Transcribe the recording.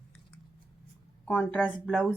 Contrast blouse.